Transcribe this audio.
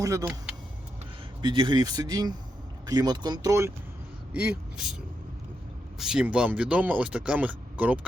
Огляду, підігрів сидінь, клімат-контроль і всім вам відома ось така коробка.